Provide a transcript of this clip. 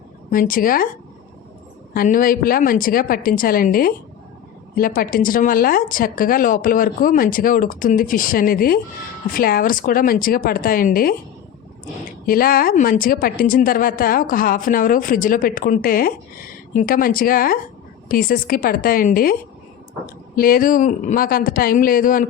మంచిగా అన్ని వైపులా మంచిగా పట్టించాలండి. ఇలా పట్టించడం వల్ల చక్కగా లోపల వరకు మంచిగా ఉడుకుతుంది ఫిష్ అనేది. ఫ్లేవర్స్ కూడా మంచిగా పడతాయండి. ఇలా మంచిగా పట్టించిన తర్వాత ఒక half an hour ఫ్రిడ్జ్లో పెట్టుకుంటే ఇంకా మంచిగా పీసెస్కి పడతాయండి. లేదు, మాకు అంత టైం లేదు.